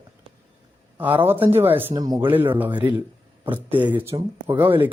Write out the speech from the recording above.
65 വയസ്സിന് മുകളിലുള്ളവരിൽ പ്രത്യേകിച്ചും പുകവലി.